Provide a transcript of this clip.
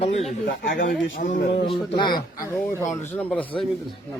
আগামী বৃহস্পতিবার। না, আগে ওই ফাউন্ডেশন নাম্বার আছে।